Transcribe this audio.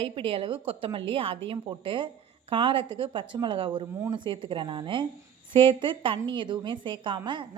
கைப்பிடி அளவு கொத்தமல்லி அதையும் போட்டு காரத்துக்கு பச்சை மிளகா ஒரு 3 சேர்த்துக்கிறேன் நான். சேர்த்து தண்ணி எதுவுமே சேர்க்காம.